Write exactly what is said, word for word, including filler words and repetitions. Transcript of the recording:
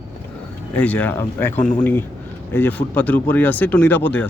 এই যে এখন উনি এই যে ফুটপাতের উপরেই আছে, একটু নিরাপদে আছে।